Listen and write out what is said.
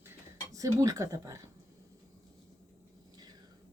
Цибулька тепер.